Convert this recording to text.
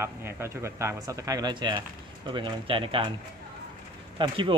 ยังไงก็ช่วยกดตามกด subscribe กดไลค์แชร์เพื่อเป็นกำลังใจในการ ทำคลิปวิดีโอ